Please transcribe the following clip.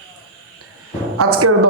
আজকের।